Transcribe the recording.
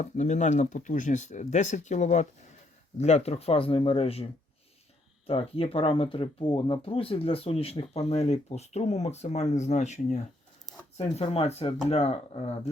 Номінальна потужність 10 кВт для трьохфазної мережі. Так, є параметри по напрузі для сонячних панелей, по струму максимальне значення. Це інформація для